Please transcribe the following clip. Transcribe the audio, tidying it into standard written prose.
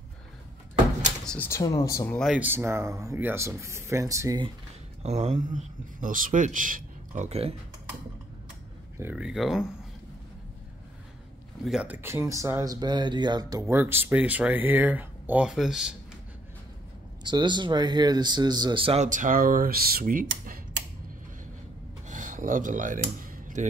Let's just turn on some lights now. We got some fancy, hold on, no switch. Okay, there we go. We got the king size bed. You got the workspace right here, office. So this is right here. This is a South Tower suite. Love the lighting. There.